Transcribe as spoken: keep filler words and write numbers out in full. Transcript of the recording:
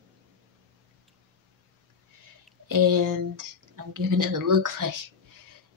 And I'm giving it a look like,